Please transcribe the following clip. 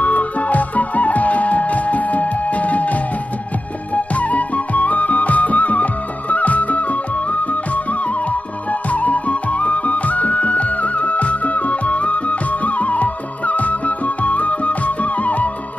(no speech)